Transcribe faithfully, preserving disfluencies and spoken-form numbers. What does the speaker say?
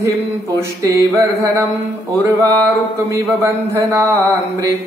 पुष्टिवर्धनम् उर्वारुकमिव बन्धनान्।